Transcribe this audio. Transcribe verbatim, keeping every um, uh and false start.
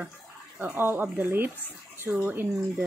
uh, all of the leaves to in the.